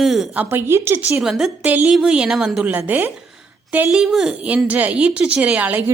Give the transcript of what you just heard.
அப்போ ஈற்றுச்சீர் வந்து தெளிவு என வந்துள்ளது. தெளிவு என்ற ஈற்றுச்சீரை அழகி.